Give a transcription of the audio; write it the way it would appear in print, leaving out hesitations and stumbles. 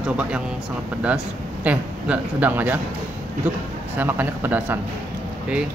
Coba yang sangat pedas, nggak, sedang aja. Itu saya makannya kepedasan. Oke.